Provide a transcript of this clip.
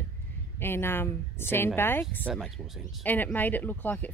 and sandbags. That makes more sense. And it made it look like it